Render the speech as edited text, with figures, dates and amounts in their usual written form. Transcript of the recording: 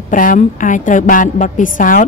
5អាចត្រូវបានបទពិសោធន៍។